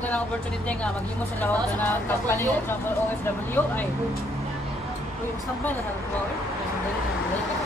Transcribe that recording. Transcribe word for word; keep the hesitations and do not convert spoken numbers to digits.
Kanang opportunity nga maghimo sila og kanang company, example O F W ay. Uy, standby na sa ko eh. Sandali na.